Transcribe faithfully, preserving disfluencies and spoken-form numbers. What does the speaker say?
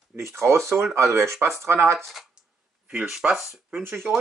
nicht rausholen. Also wer Spaß dran hat, viel Spaß wünsche ich euch.